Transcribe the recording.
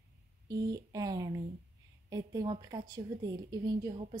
E N. Ele tem um aplicativo dele e vende roupas.